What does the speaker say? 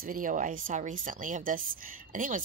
Video I saw recently of this, I think it was